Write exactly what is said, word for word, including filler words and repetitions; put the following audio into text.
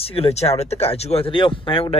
Xin gửi lời chào đến tất cả chú cô thân yêu. Ngày hôm nay.